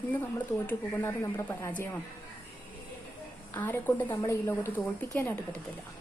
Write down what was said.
ഇന്ന് നമ്മൾ തോറ്റു പോകുന്നത് നമ്മുടെ പരാജയമാണ്. ആരെക്കൊണ്ട് നമ്മളെ ഈ ലോകത്ത് തോൽപ്പിക്കാനായിട്ട് പറ്റത്തില്ല.